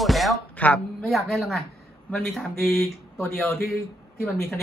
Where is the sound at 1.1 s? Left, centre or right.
Centre.